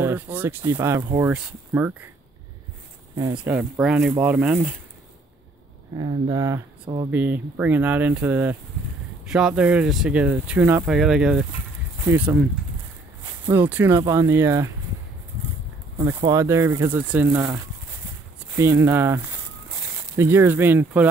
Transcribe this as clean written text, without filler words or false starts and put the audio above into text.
65 horse Merc, and it's got a brand new bottom end, and so we'll be bringing that into the shop there just to get a tune up. I gotta do some little tune up on the quad there because it's in it's being the gear is being put